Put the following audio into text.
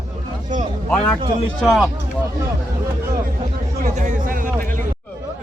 হয় 4800।